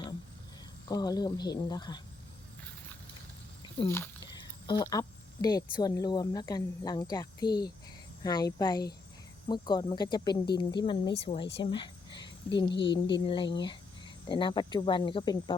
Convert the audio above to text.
าม ก็เริ่มเห็นแล้วค่ะ อัปเดตส่วนรวมแล้วกันหลังจากที่หายไป เมื่อก่อนมันก็จะเป็นดินที่มันไม่สวยใช่ไหม ดินหินดินอะไรเงี้ยแต่ณปัจจุบันก็เป็นประ